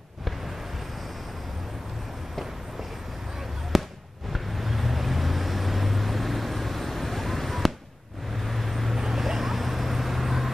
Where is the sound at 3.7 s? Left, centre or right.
Centre.